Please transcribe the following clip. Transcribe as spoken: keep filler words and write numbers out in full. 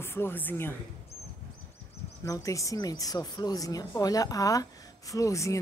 Florzinha. Não tem semente, só florzinha. Olha a florzinha.